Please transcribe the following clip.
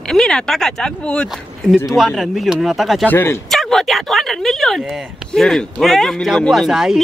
Mimi nataka jackpot. Ni 200 million unataka jackpot? Cheryl. Jackpot ya 200 million. Eh. Cheryl, unajua milioni nini? Chagua saa hii.